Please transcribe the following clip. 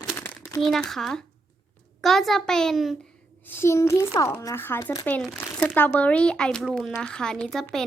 นี่นะคะ ก็จะเป็น ชิ้นที่2นะคะ จะเป็นสตรอเบอรี่ไอบลูมนะคะ นี่จะเป็น